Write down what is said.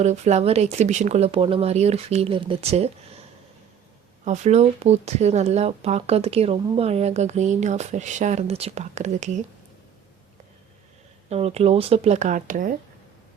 ஒரு ஃப்ளவர் எக்ஸிபிஷனுக்குள்ளே போன மாதிரியே ஒரு ஃபீல் இருந்துச்சு. அவ்வளோ பூத்து நல்லா பார்க்கறதுக்கே ரொம்ப அழகாக க்ரீனாக ஃப்ரெஷ்ஷாக இருந்துச்சு பார்க்குறதுக்கே. நான் உங்களுக்கு க்ளோஸ்அப்பில் காட்டுறேன்.